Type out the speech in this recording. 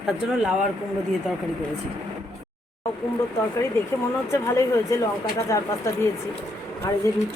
তার জন্য লাউ আর কুমড়ো দিয়ে তরকারি করেছি। লাউ কুমড়োর তরকারি দেখে মনে হচ্ছে ভালোই হয়েছে, লঙ্কাটা 4-5টা দিয়েছি। আর এই যে রুটি।